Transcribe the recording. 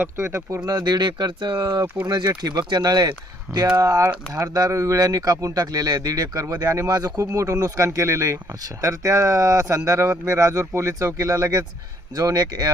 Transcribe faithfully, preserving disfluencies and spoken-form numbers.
बघतोय तर पूर्ण दीड एकरचं पूर्ण जे ठिबकच्या नळ्या आहेत त्या आ- धारदार विळ्यांनी कापून टाकलेल्या आहे दीड एकरमध्ये आणि माझं खूप मोठं नुकसान केलेलं आहे. अच्छा. तर त्या संदर्भात मी राजूर पोलीस चौकीला लगेच जाऊन एक.